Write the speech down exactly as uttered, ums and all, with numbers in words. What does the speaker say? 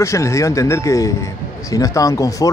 Les dio a entender que si no estaban conformes.